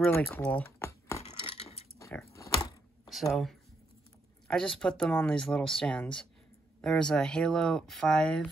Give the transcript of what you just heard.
Really cool. Here. So, I just put them on these little stands. There's a Halo 5.